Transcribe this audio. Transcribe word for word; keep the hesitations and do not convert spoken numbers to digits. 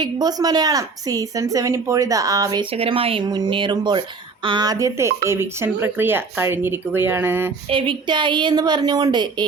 Big boss Malayalam season seven ഇപ്പോഴിതാ ആവേശകരമായി മുന്നേറുമ്പോൾ ആദ്യത്തെ eviction പ്രക്രിയ കഴിഞ്ഞിരിക്കുകയാണ്. എവിക്റ്റായി എന്ന് പറഞ്ഞുകൊണ്ട്.